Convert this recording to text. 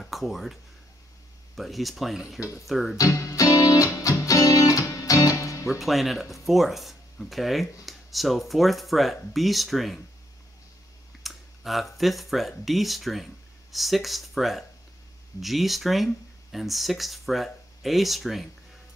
Chord, but he's playing it here at the third. We're playing it at the fourth, okay? So fourth fret B string, fifth fret D string, sixth fret G string, and sixth fret A string.